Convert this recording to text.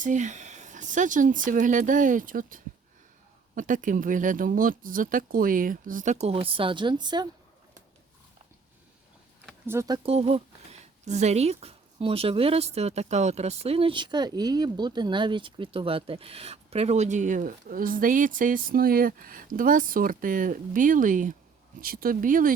Ці саджанці виглядають от таким виглядом. От за такого саджанця, за такого за рік може вирости отака от рослиночка і буде навіть квітувати. В природі, здається, існує два сорти: білий, чи то білий,